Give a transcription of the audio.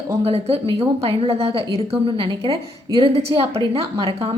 உங்களுக்கு மிகவும் பயனுள்ளதாக இருக்கும்னு நினைக்கிறேன். இருந்துச்சு அப்படின்னா மறக்காம.